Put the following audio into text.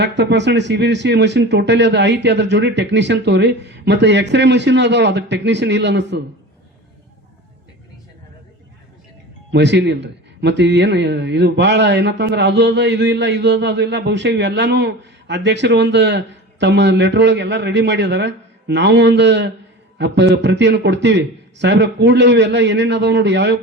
ರಕ್ತ ತಪಾಸಣೆ CBC machine totally ಅದು ಐತಿ, ಅದ್ರ ಜೋಡಿ ಟೆಕ್ನಿಷಿಯನ್ ತೋರಿ. ಮತ್ತೆ x ray machine ಅದಾವ, ಅದಕ್ಕೆ ಟೆಕ್ನಿಷಿಯನ್ ಇಲ್ಲ ಅನಿಸ್ತದ, ಮಷೀನ್ ಇಲ್ರಿ. ಮತ್ತೆ ಇದು ಏನು ಇದು ಭಾಳ ಏನಂತಂದ್ರೆ ಅದು ಅದ ಇದು ಇಲ್ಲ, ಇದು ಅದ ಅದು ಇಲ್ಲ. ಬಹುಶಃ ಇವೆಲ್ಲಾನು ಅಧ್ಯಕ್ಷರು ಒಂದು ತಮ್ಮ ಲೆಟರ್ ಒಳಗೆ ಎಲ್ಲ ರೆಡಿ ಮಾಡಿದಾರ. ನಾವು ಒಂದು ಪ್ರತಿಯನ್ನು ಕೊಡ್ತೀವಿ ಸಾಹೇಬ್ರ. ಕೂಡಲೇ ಇವೆಲ್ಲ ಏನೇನು ಅದಾವ ನೋಡಿ, ಯಾವ್ಯಾವ.